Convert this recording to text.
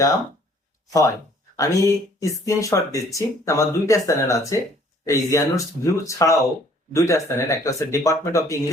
হয়। আমি স্ক্রিনশট দিচ্ছি। আমার দুইটা চ্যানেল আছে, এই জিয়ানুরস ভিউ ছাড়াও দুইটা চ্যানেল, একটা হচ্ছে department of English.